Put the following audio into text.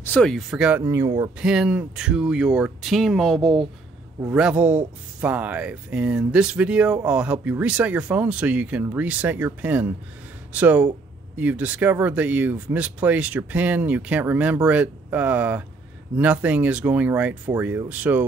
So you've forgotten your PIN to your T-Mobile REVVL 5. In this video, I'll help you reset your phone so you can reset your PIN. So you've discovered that you've misplaced your PIN, you can't remember it, nothing is going right for you. So